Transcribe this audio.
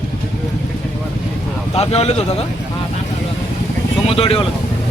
ताप्यावालेच होता का? सोमतवाडीवाला.